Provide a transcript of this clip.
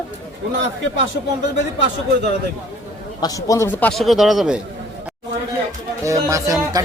কোন আজকে 550 বেশি 500 করে ধরা যাবে। 550 500 করে ধরা যাবে। মাছ এখন।